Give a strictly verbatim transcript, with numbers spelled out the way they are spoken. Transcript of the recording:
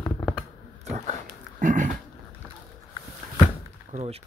Так. Коробочка.